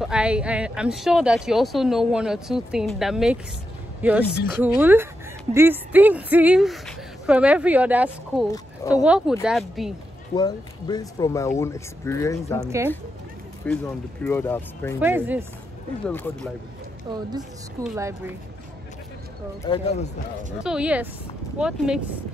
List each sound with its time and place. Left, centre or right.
0.0 s speech: centre
10.3 s speech: centre
12.6 s speech: centre
13.7 s speech: centre
15.0 s speech: centre
17.8 s speech: centre
19.6 s speech: left
20.6 s speech: centre